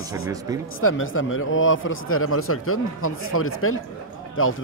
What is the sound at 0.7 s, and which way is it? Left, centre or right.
Speech, left.